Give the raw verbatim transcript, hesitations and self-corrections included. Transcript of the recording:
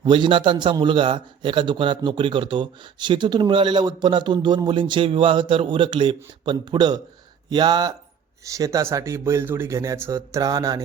वैजनाथांचा मुलगा एका दुकानात नोकरी करतो. शेतीतून मिळालेल्या उत्पन्नातून दोन मुलींचे विवाह तर उरकले, पण पुढं या शेतासाठी बैलजोडी घेण्याचं त्राण आणि.